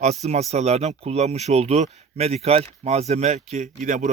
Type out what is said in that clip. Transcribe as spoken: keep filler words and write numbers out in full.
Astım hastalarının kullanmış olduğu medikal malzeme ki yine burada.